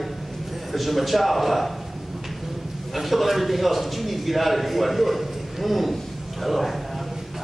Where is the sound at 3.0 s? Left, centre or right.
Centre.